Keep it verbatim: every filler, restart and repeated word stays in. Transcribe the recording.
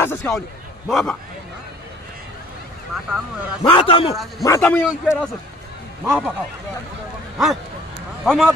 Rasis kau ni. Mau apa? Matamu, matamu yang rasis. Mau apa kau? Hah? Kau mau apa?